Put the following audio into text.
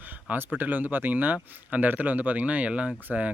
ஹாஸ்பிட்டலில் வந்து பார்த்திங்கன்னா அந்த இடத்துல வந்து பார்த்திங்கன்னா எல்லாம்.